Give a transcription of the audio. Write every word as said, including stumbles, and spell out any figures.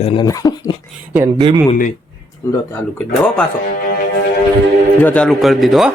એને ગમ્યું નહીં. જો ચાલુ કરી દો પાછો, જો ચાલુ કરી દીધો.